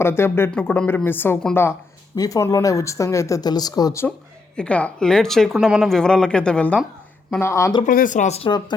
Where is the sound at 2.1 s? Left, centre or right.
Left.